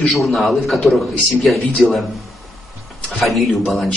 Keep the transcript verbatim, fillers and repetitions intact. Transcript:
Журналы, в которых семья видела фамилию Баланчин.